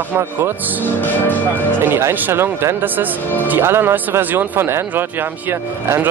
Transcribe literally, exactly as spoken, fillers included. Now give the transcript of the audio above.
Mal kurz in die Einstellungen, denn das ist die allerneueste Version von Android. Wir haben hier Android.